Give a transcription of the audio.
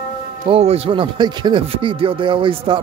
Always when I'm making a video, they always start.